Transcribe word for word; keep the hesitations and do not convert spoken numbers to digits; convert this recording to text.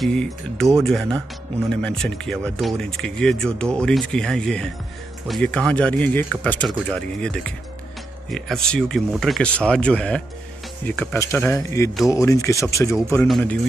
की दो जो है ना उन्होंने मेंशन किया हुआ है, दो ऑरेंज की। ये जो दो ऑरेंज की हैं ये हैं, और ये कहाँ जा रही हैं? ये कैपेसिटर को जा रही हैं। ये देखें, ये F C U की मोटर के साथ जो है ये कैपेसिटर है। ये दो ऑरेंज के सबसे जो ऊपर इन्होंने दी हुई।